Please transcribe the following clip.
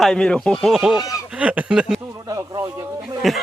ไม่รู้ สู้รถเด้อกรอยเยอะก็ไม่